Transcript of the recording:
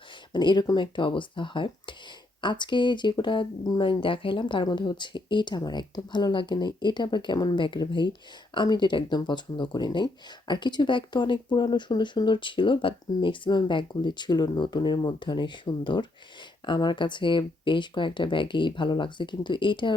মানে এরকম একটা অবস্থা হয়। আজকে যে কটা মানে দেখাইলাম তার মধ্যে হচ্ছে এইটা আমার একদম ভালো লাগে নাই। এটা আবার কেমন ব্যাগ রে ভাই? আমি তো এটা একদম পছন্দ করি নাই। আর কিছু ব্যাগ তো অনেক পুরানো সুন্দর সুন্দর ছিল, বাট ম্যাক্সিমাম ব্যাগগুলি ছিল নতুনের মধ্যে অনেক সুন্দর। আমার কাছে বেশ কয়েকটা ব্যাগই ভালো লাগছে, কিন্তু এইটার।